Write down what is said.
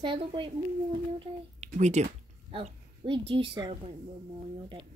Celebrate Memorial Day? We do. Oh, we do celebrate Memorial Day.